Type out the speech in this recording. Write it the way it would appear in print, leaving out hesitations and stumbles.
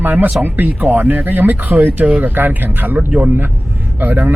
มาเมื่อ 2 ปีก่อนเนี่ยก็ยังไม่เคยเจอกับการแข่งขันรถยนต์นะ ดัง